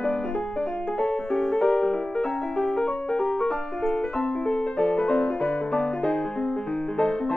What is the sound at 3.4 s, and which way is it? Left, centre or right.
Music, left.